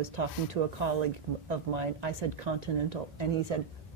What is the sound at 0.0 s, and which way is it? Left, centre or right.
Speech, right.